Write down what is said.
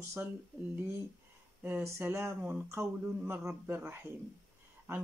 نوصل لسلام قول من رب رحيم.